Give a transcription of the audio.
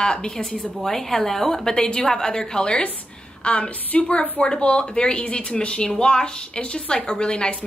because he's a boy, hello. But they do have other colors. Super affordable, very easy to machine wash. It's just like a really nice